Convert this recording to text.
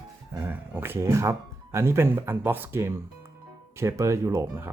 โอเคครับ อันนี้เป็น Unbox เกม Caper Europe นะครับ